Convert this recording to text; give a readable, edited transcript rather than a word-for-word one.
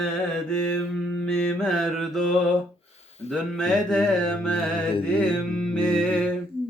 Demedim mi Merdo? Dönme demedim mi?